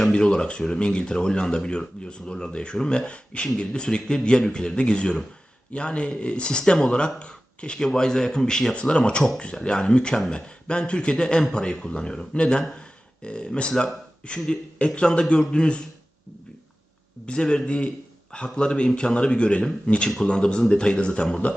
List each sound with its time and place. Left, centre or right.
0.1 s speech: centre
17.2 s speech: centre